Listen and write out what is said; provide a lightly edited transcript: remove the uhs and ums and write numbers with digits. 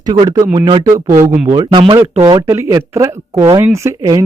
കൊടുത്ത് മുന്നോട്ട് പോകുമ്പോൾ നമ്മൾ ടോട്ടലി എത്ര കോയിൻസ് ഏൺ